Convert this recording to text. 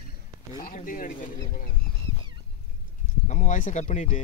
நம்ம வாய்ஸை கட் பண்ணிட்டு.